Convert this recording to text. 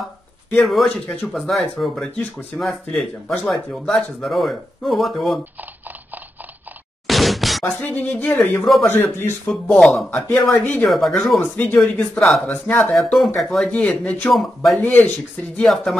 В первую очередь хочу поздравить своего братишку с 17-летием. Пожелать тебе удачи, здоровья. Ну вот и он. Последнюю неделю Европа живет лишь футболом. А первое видео я покажу вам с видеорегистратора, снятое о том, как владеет мячом болельщик среди автомобилей.